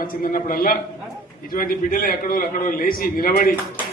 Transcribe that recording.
వచ్చిందన్నప్పుడల్లా ఇటువంటి బిడ్డలు ఎక్కడో అక్కడో లేచి నిలబడి.